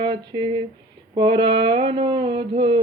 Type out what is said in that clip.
আছে পরাণ।